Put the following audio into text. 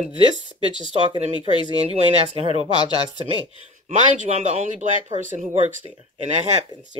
This bitch is talking to me crazy and you ain't asking her to apologize to me. Mind you, I'm the only black person who works there. And that happens.